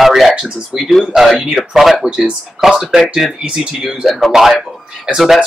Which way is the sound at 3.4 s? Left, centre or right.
Centre.